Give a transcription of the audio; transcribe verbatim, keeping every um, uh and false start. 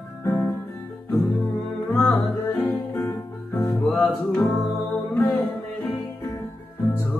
तुम आ गए बाजुओं में मेरी।